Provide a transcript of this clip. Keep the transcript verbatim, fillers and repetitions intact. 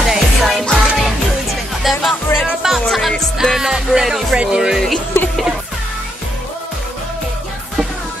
Today, so they're They're about, they're not ready about to for it. They're not understand. They're not ready for it. ready.